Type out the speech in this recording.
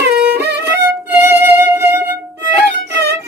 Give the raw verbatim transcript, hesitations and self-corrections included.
(no speech)